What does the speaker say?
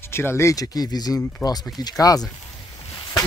Tira leite aqui, vizinho próximo aqui de casa.